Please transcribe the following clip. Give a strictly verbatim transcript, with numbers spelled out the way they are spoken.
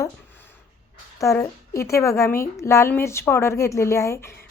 तर इथे बघा, मी लाल मिर्च पावडर घेतलेली आहे.